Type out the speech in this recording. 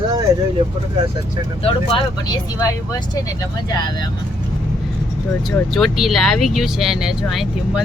જોઈ લો, પ્રકાશ જ છે ને. તડકો આવે પણ એસી વાળી બસ છે ને એટલે મજા આવે આમાં. તો જો ચોટીલા આવી ગયું છે અને જો અહીંથી.